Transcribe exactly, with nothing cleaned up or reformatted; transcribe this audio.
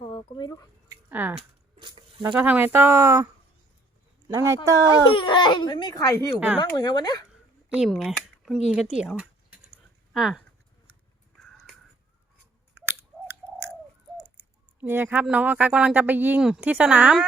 พอก็ไม่รู้ อ่ะ แล้วก็ทำไงต่อ แล้วไงต่อ ไม่มีใครหิวกันบ้างเลยไงวันเนี้ย อิ่มไงเพิ่งกินก๋วยเตี๋ยว อ่ะ นี่ครับ น้องออกัสกำลังจะไปยิงที่สนาม